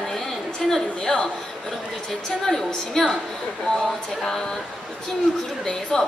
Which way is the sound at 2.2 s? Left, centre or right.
Centre.